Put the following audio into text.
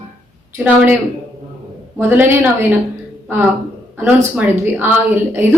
ಚುನಾವಣೆ ಮೊದಲನೇ ನಾವೇನು ಅನೌನ್ಸ್ ಮಾಡಿದ್ವಿ, ಆ 5.